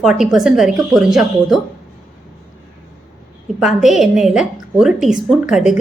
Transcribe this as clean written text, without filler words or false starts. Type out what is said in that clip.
40% வரைக்கும் பொரிஞ்சால் போதும். இப்போ அதே எண்ணெயில் 1 டீஸ்பூன் கடுகு.